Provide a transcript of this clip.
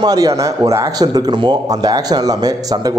மாதிரியான ஒரு ஆக்ஷன் இருக்கணுமோ அந்த ஆக்ஷன் எல்லாமே சண்டை.